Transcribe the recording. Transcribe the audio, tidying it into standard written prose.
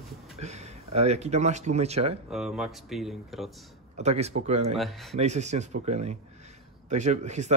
Jaký tam máš tlumiče? Max Speeding Rods. A taky spokojený? Ne. Nejsi s tím spokojený. Takže chystáš